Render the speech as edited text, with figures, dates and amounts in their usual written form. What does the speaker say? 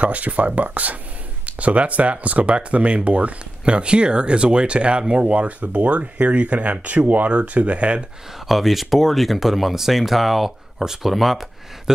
Cost you $5. So that's that. Let's go back to the main board. Now here is a way to add more water to the board. Here you can add 2 water to the head of each board. You can put them on the same tile or split them up.